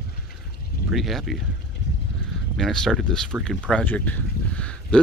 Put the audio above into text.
Pretty happy. Man, I started this freaking project.